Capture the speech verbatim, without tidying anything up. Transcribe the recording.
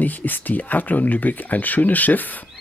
Ist die Adlon Lübeck ein schönes Schiff.